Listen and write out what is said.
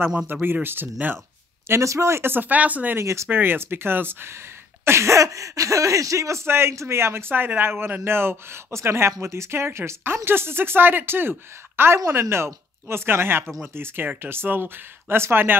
I want the readers to know. And it's a fascinating experience because she was saying to me, I'm excited. I want to know what's going to happen with these characters. I'm just as excited too. I want to know what's going to happen with these characters. So let's find out.